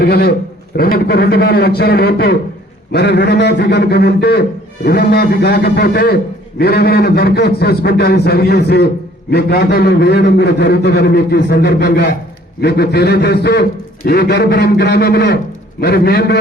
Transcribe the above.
జరగలే. 2 లక్షల లోపు మరి రుణమాఫీ కనుక ఉంటే, రుణమాఫీ కాకపోతే మీరేమైనా దరఖాస్తు చేసుకుంటే అది సరిచేసి మీ ఖాతాలో వేయడం కూడా జరుగుతుందని మీకు ఈ సందర్భంగా మీకు తెలియజేస్తూ, ఈ గణపురం గ్రామంలో మరి మెయిన్.